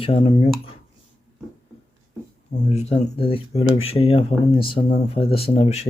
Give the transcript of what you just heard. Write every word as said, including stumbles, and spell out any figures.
İmkanım yok. O yüzden dedik böyle bir şey yapalım, insanların faydasına bir şey.